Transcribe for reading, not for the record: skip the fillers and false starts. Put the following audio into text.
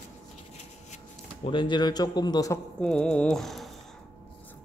오렌지를 조금 더 섞고.